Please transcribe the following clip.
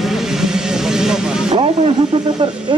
Dan is het de nummer